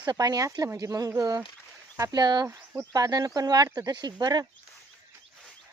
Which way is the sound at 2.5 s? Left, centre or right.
Right.